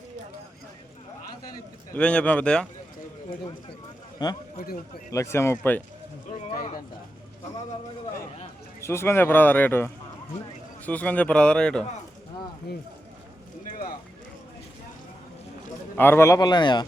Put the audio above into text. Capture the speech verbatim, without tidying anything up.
ఇవేం చెప్పినా పెద్దయ్య? ఆ? లక్ష ముప్పై. చూసుకొని చెప్పరాదా రేటు? చూసుకొని చెప్పరాదా రేటు? ఆరు బల్ల పల్లెనయా?